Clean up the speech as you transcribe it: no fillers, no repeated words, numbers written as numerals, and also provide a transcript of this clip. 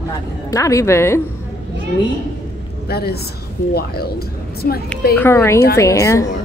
Not even. Me? That is wild. It's my favorite Crazy. Dinosaur.